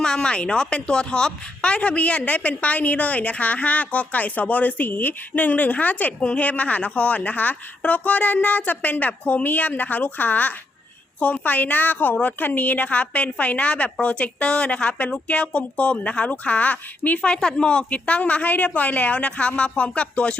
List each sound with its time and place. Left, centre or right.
0.0 s a woman's voice: centre